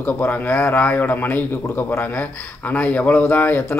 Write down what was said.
கொடுக்க போகிறாங்க, ராயோட மனைவிக்கு கொடுக்க போகிறாங்க. ஆனால் எவ்வளவு தான் எத்தனை.